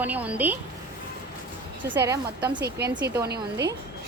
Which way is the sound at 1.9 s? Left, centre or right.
Centre.